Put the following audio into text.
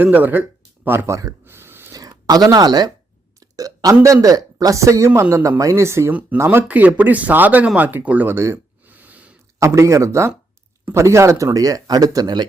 தெரிந்தவர்கள் பார்ப்பார்கள். அதனால் அந்தந்த ப்ளஸ்ஸையும் அந்தந்த மைனஸையும் நமக்கு எப்படி சாதகமாக்கி கொள்வது அப்படிங்கிறது தான் பரிகாரத்தினுடைய அடுத்த நிலை.